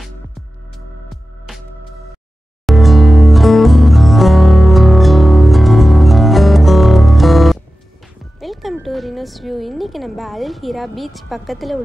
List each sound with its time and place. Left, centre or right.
2.6 s music: centre
8.4 s speech: centre